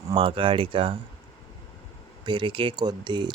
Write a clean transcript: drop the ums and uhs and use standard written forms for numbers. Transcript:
మగాడిగా పెరిగే కొద్దీ.